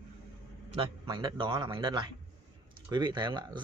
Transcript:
Đây, mảnh đất đó là mảnh đất này. Quý vị thấy không ạ?